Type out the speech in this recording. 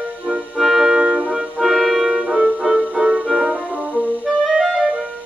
(no speech)